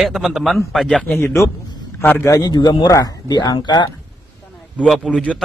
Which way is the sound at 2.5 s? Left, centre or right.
Left.